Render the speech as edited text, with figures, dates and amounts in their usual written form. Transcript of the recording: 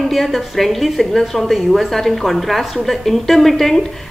India, the friendly signals from the US are in contrast to the intermittent